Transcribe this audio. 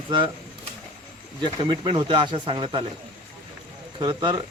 ज्या कमिटमेंट होत्या अशा सांगण्यात आल्या. खरं तर.